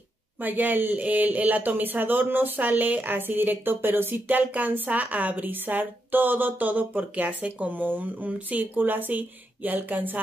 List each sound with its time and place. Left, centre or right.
0.4 s speech: right